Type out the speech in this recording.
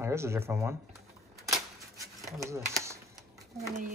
Here's a different one. What is this? I'm gonna